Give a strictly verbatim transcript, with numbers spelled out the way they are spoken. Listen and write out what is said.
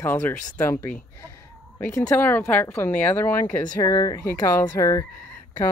Calls her Stumpy. We can tell her apart from the other one because her, he calls her.